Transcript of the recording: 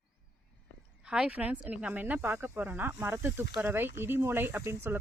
Hi friends, இன்றைக்கி நம்ம என்ன பார்க்க போகிறோன்னா மரத்து துப்பறவை, இடிமூளை அப்படின்னு.